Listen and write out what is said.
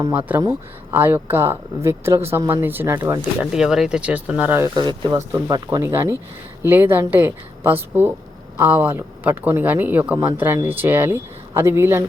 మాత్రము ఆ యొక్క వ్యక్తులకు సంబంధించినటువంటి, అంటే ఎవరైతే చేస్తున్నారో ఆ యొక్క వ్యక్తి వస్తువుని పట్టుకొని కానీ, లేదంటే పసుపు ఆవాలు పట్టుకొని కానీ ఈ యొక్క మంత్రాన్ని చేయాలి. అది వీలను.